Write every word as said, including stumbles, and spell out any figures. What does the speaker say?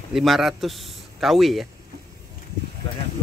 lima ratus K W ya.